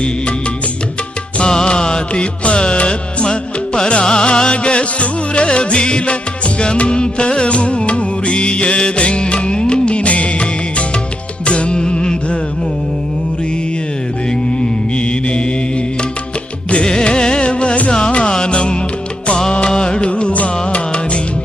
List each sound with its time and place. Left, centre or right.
1.4 s music: left
2.4 s music: left
14.3 s music: left
17.0 s music: left
19.6 s music: left
20.3 s music: left